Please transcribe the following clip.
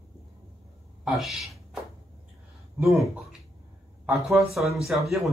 H. Donc, à quoi ça va nous servir?